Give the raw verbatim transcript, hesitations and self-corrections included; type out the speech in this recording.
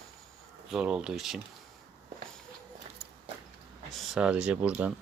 Zor olduğu için. Sadece buradan.